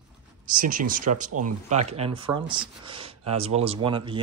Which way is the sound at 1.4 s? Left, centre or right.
Right.